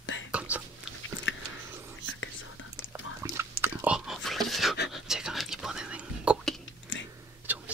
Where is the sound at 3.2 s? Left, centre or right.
Centre.